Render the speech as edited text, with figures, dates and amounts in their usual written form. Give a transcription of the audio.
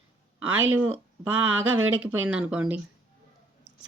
Oil బాగా వేడెక్కిపోయింది అనుకోండి.